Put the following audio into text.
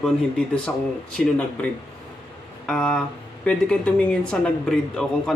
Hindi doon sa kung sino nag-breed. Pwede kayo tumingin sa nag-breed o kung